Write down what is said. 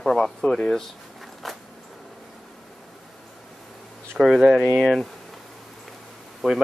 Where my foot is. Screw that in. We